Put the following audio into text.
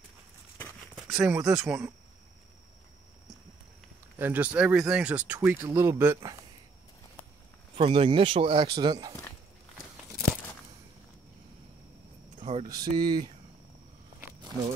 Same with this one. And just everything's just tweaked a little bit from the initial accident. Hard to see. No.